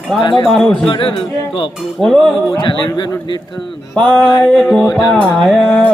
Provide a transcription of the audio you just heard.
બારમો બારોશી. તો અપલોડ બોલો. 40 રૂપિયાનું નેટ થયું ને. પાય કો પાય.